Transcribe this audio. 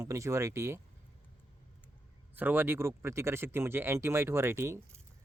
कंपनीची व्हरायटी आहे. सर्वाधिक रोगप्रतिकारशक्ती म्हणजे अँटीमाईट व्हरायटी.